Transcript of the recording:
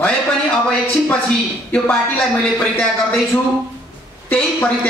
भए पनि अब एकछिनपछि यो पार्टीलाई मैले परित्याग गर्दैछु। त्यही परित्याग।